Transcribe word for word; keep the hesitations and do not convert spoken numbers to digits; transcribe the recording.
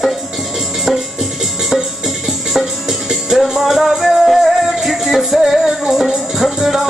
ते माड़ा वेख किसे नूं खंगड़ा।